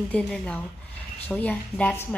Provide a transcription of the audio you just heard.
Dinner now. So yeah, that's my